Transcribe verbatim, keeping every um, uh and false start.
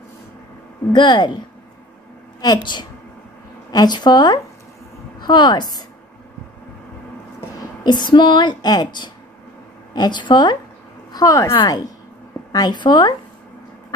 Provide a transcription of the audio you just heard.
girl. H. H for horse. Small h. H for horse. I. I for